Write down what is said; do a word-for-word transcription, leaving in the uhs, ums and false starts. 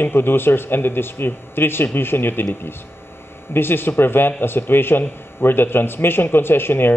Producers and the distrib- distribution utilities. This is to prevent a situation where the transmission concessionaire